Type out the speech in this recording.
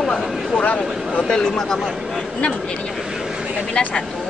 Kurang hotel 5 kamar. 6 jadinya. Terminal 1.